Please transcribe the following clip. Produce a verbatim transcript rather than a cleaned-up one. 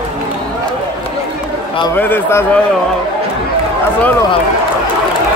Jafet está solo, está solo, Jafet.